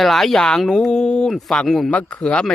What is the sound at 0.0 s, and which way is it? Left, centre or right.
Speech, centre.